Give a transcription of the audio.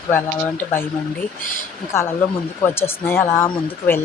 వెళ్ళాలంటే భయం అండి. ఇంకా అలలు ముందుకు వచ్చేస్తున్నాయి. అలా ముందుకు వెళ్ళి.